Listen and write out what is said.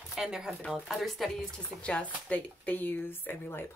And there have been other studies to suggest that they use and rely upon.